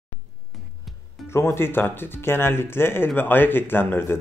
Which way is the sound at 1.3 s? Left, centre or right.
Left.